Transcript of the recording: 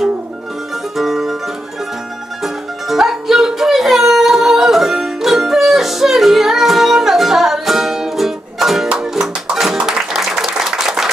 Aquele que Miguel me deixaria matar.